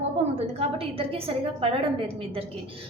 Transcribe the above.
కోపం ఉంటుంది. కాబట్టి ఇద్దరికి సరిగా పడడం లేదు మీ ఇద్దరికి.